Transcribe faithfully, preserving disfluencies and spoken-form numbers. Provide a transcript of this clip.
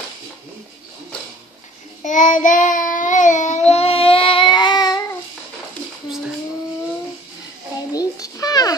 Baby cat.